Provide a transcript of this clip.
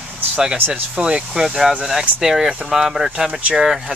It's like I said, it's fully equipped. It has an exterior thermometer temperature, has